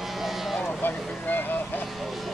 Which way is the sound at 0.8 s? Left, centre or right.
Left.